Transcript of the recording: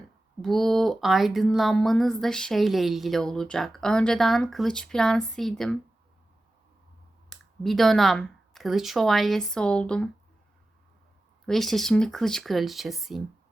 Bu aydınlanmanız da şeyle ilgili olacak. Önceden kılıç prensiydim. Bir dönem kılıç şövalyesi oldum. Ve işte şimdi kılıç kraliçesiyim.